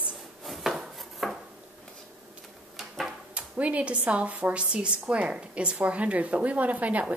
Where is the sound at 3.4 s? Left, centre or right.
Right.